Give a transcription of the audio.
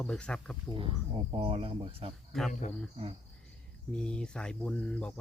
เบิกทรัพย์ครับปู่ โอปอแล้วก็เบิกทรัพย์ ครับผม มีสายบุญบอก